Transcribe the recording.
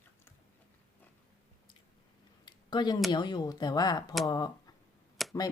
ก็ยังเหนียวอยู่แต่ว่าพอ ไม่